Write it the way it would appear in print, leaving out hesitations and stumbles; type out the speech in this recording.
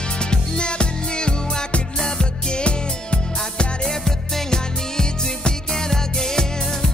Never knew I could love again. I've got everything I need to begin again.